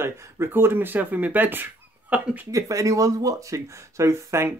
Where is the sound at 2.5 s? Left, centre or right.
Right.